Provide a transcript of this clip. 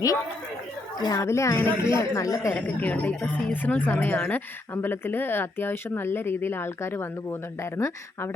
രാവിലെ ആണെങ്കിൽ നല്ല തിരക്കൊക്കെയുണ്ട്. ഇപ്പം സീസണൽ സമയമാണ്. അമ്പലത്തിൽ അത്യാവശ്യം നല്ല രീതിയിൽ ആൾക്കാർ വന്നു പോകുന്നുണ്ടായിരുന്നു. അവിടെ.